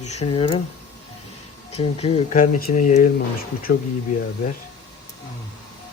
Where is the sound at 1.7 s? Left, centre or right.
Left.